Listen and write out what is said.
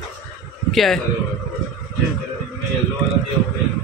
क्या है? येलो वाला दिया।